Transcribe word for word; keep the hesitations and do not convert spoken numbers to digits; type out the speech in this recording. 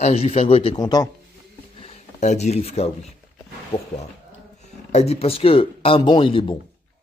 Un juif, un goy, t'es content? Elle dit Rivka, oui. Pourquoi? Elle dit parce que un bon, il est bon.